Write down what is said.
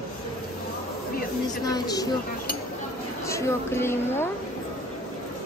Не знаю, чье клеймо.